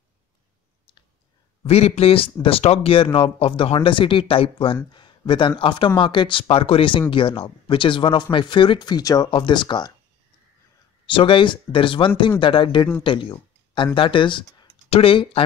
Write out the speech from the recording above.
We replaced the stock gear knob of the Honda City Type 1 with an aftermarket Sparco Racing gear knob, which is one of my favorite feature of this car. So guys, there is one thing that I didn't tell you, and that is today I